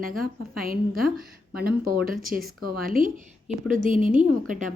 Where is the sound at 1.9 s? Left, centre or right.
Centre.